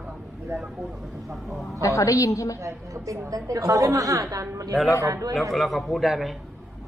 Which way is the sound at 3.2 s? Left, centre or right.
Right.